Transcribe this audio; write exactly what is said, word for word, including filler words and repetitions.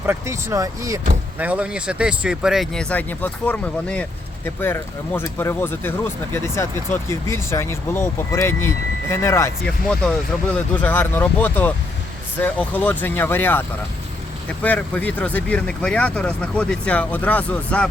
Практично, і найголовніше те, що і передня, і задні платформи, вони тепер можуть перевозити груз на п'ятдесят відсотків більше, аніж було у попередній генерації. C F Moto зробили дуже гарну роботу з охолодження варіатора. Тепер повітрозабірник варіатора знаходиться одразу за